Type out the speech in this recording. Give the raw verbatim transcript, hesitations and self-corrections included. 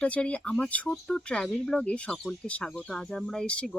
ভট্টাচার্য আমার ছোট্ট ট্রাভেল ব্লগে সকলকে স্বাগত। আজ আমরা এসেছি।